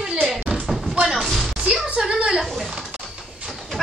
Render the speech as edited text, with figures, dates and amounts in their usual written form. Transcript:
Bueno, sigamos hablando de la jura.